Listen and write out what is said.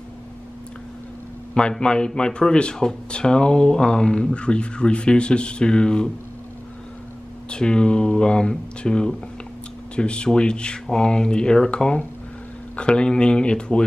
My previous hotel refuses to switch on the aircon, claiming it